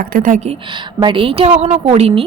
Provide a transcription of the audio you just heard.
রাখতে থাকি, বাট এইটা কখনো করিনি।